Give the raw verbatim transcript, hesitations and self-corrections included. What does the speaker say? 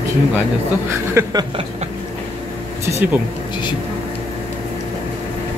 주는 거 아니었어? 지시봉. 지시봉.